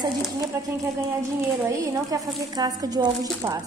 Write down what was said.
Essa diquinha pra quem quer ganhar dinheiro aí e não quer fazer casca de ovo de Páscoa.